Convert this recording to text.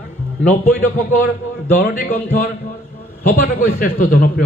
90 দশকৰ দৰদী কণ্ঠৰ সবাতোকৈ শ্ৰেষ্ঠ জনপ্ৰিয়।